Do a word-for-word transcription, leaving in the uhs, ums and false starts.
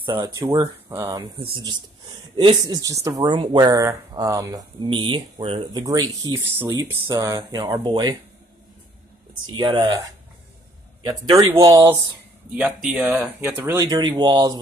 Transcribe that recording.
Uh, tour. Um, this is just this is just the room where um, me, where the great Heath sleeps. Uh, you know, our boy. Let's see, you got a, you got the dirty walls. You got the uh, you got the really dirty walls.